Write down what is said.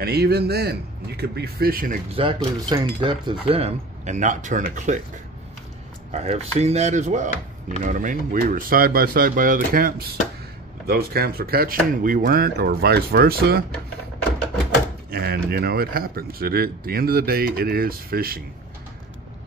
And even then, you could be fishing exactly the same depth as them and not turn a click. I have seen that as well. You know what I mean? We were side by side by other camps. Those camps were catching, we weren't, or vice versa. And, you know, it happens. At the end of the day, it is fishing.